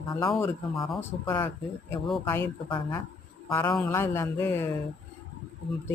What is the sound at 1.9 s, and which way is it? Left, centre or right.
Speech, centre.